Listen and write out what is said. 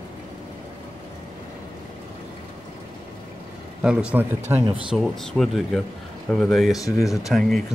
That looks like a tang of sorts. Where did it go? Over there, yes, it is a tang. You can